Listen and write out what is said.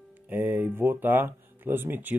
E vou estar transmitindo.